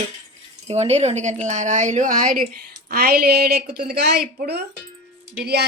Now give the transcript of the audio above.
ఇదిగోండి 2 గంటల ఆయిల్ వేడెక్కుతుందిగా. ఇప్పుడు బిర్యానీ.